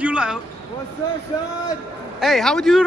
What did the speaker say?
You like? What's up, Sean? Hey, how would you